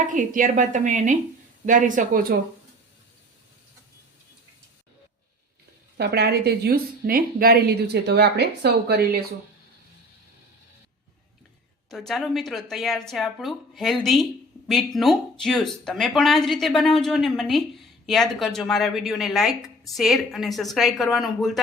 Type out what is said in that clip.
રાખી ત્યારબાદ તમે એને ગાળી શકો છો. તો આપણે આ રીતે જ્યુસને ગાળી લીધું છે, તો હવે આપણે સર્વ કરી લેશું. તો ચાલો મિત્રો, તૈયાર છે આપણું હેલ્ધી બીટનું જ્યુસ. તમે પણ આ જ રીતે બનાવજો અને મને યાદ કરજો. મારા વિડીયોને લાઇક, શેર અને સબસ્ક્રાઈબ કરવાનું ભૂલતા.